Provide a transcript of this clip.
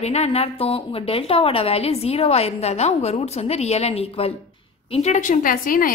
அப்படின்னா என்ன அர்த்தம்? உங்கள் டெல்டாவோட வேல்யூ ஜீரோவாக இருந்தால் தான் உங்கள் ரூட்ஸ் வந்து real and equal. Introduction கிளாஸ்லேயே நான்.